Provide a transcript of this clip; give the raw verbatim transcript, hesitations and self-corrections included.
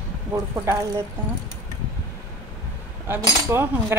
गुड़ को डाल देते हैं। अब इसको हम।